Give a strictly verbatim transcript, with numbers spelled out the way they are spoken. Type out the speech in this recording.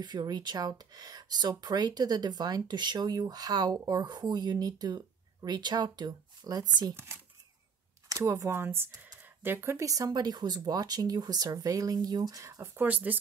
If you reach out. So pray to the divine to show you how or who you need to reach out to. Let's see. Two of Wands. There could be somebody who's watching you, who's surveilling you. Of course, this